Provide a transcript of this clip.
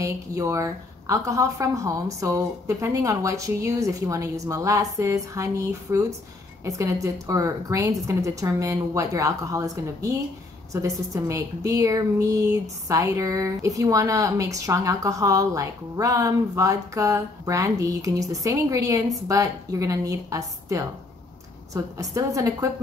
Make your alcohol from home. So depending on what you use, if you want to use molasses, honey, fruits, or grains, it's gonna determine what your alcohol is gonna be. So this is to make beer, mead, cider. If you want to make strong alcohol like rum, vodka, brandy, you can use the same ingredients, but you're gonna need a still. So a still is an equipment.